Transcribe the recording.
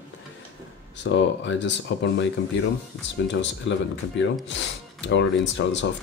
So I just open my computer. It's Windows 11 computer. I already installed the software.